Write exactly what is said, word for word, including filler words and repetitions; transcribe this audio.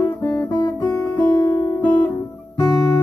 (no speech)